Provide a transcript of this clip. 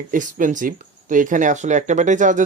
Expensive. তো এখানে আসলে একটা ব্যাটারি চার্জের।